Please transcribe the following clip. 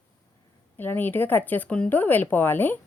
ఇలా నీట్గా కట్ చేసుకుంటూ వెళ్ళిపోవాలి.